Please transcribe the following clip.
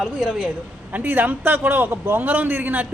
25. అంటే ఇదంతా కూడా ఒక బొంగరం తిరిగినట్టు.